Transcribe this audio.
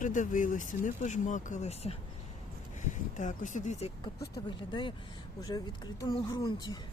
Придавилося, не пожмакалося. Так, ось дивіться, як капуста виглядає вже в відкритому ґрунті.